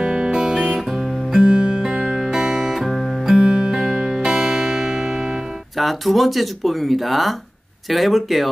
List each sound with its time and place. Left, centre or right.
0.0 s guitar: centre
1.4 s music: centre
3.3 s music: centre
4.2 s guitar: centre
7.9 s speech: centre